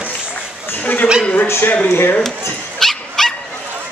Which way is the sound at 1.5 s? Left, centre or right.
Left.